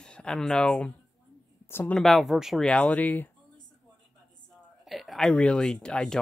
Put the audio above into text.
I don't know, something about virtual reality. I don't.